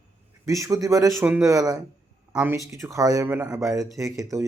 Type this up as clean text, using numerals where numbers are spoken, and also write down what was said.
বৃহস্পতিবারের সন্ধ্যেবেলায় আমিষ কিছু খাওয়া যাবে না, আর বাইরে থেকে খেতেও।